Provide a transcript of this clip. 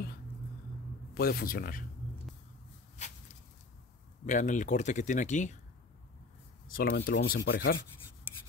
Puede funcionar. Vean el corte que tiene aquí. Solamente lo vamos a emparejar.